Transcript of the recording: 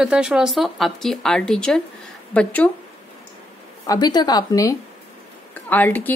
श्वेता श्रीवास्तव, आपकी art teacher. बच्चों, अभी तक आपने आर्ट की